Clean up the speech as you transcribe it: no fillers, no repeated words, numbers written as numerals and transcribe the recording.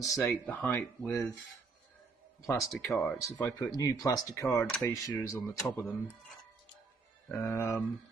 The height with plasticard. So if I put new plasticard fascias on the top of them,